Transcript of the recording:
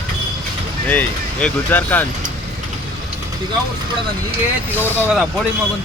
ಏಯ್ ಏ ಗುಲ್ಜಾರ್ ಖಾನ್. ತಿಗ ಉರ್ಸ್ಬಿಡ ನಾನು ಹೀಗೆ ತಿಗ ಉರ್ದೋಗದ ಬೋಳಿ ಮಗನ್.